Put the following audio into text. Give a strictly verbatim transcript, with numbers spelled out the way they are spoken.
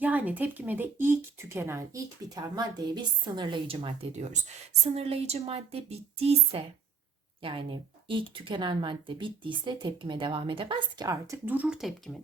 Yani tepkimede ilk tükenen, ilk biten maddeye biz sınırlayıcı madde diyoruz. Sınırlayıcı madde bittiyse, yani ilk tükenen madde bittiyse tepkime devam edemez ki, artık durur tepkime.